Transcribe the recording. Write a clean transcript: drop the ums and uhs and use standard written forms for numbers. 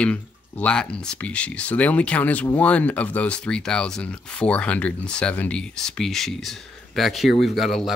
Latin species. So they only count as one of those 3,470 species. Back here we've got a